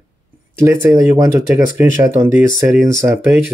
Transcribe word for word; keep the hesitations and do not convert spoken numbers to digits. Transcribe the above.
Let's say that you want to take a screenshot on this settings uh, page.